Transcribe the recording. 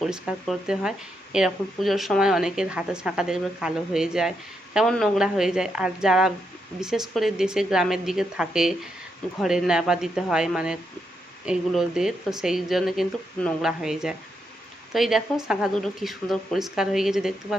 পরিষ্কার করতে হয়। এরকম পুজোর সময় অনেকের হাতে শাঁখা দেখবে কালো হয়ে যায়, কেমন নোংরা হয়ে যায়। আর যারা বিশেষ করে দেশে গ্রামের দিকে থাকে, ঘরে ন্যাপা দিতে হয়, মানে এইগুলো দিয়ে, তো সেই জন্য কিন্তু নোংরা হয়ে যায়। তো এই দেখো শাঁখা দুটো কী সুন্দর পরিষ্কার হয়ে গেছে, দেখতে পাচ্ছ।